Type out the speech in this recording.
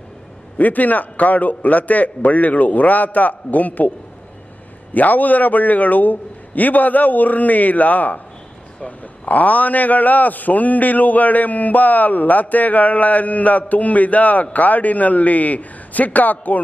ವಿಪಿನ ಕಾಡು ಲತೆ ಬಳ್ಳಿಗಳು, ವ್ರಾತ ಗುಂಪು. ಯಾವುದರ ಬಳ್ಳಿಗಳು? ಇಬದ ಉರ್ನೀಲ, ಆನೆಗಳ ಸೊಂಡಿಲುಗಳೆಂಬ ಲತೆಗಳಿಂದ ತುಂಬಿದ ಕಾಡಿನಲ್ಲಿ ಸಿಕ್ಕಾಕೊಂಡು.